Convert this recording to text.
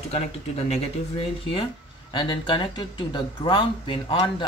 To connect it to the negative rail here, and then connect it to the ground pin on the